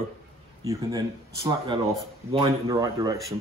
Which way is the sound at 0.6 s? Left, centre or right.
Centre.